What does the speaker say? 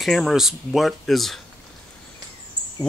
Cameras, what is